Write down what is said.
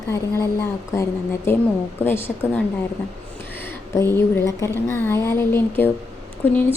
കാര്യങ്ങളെല്ലാം ആക്കുമായിരുന്നു. അന്നത്തെ മോൾക്ക് വിശക്കുന്നുണ്ടായിരുന്നു. അപ്പോൾ ഈ ഉരുളക്കിഴങ്ങ് ആയാലല്ലേ എനിക്ക് കുഞ്ഞിന്.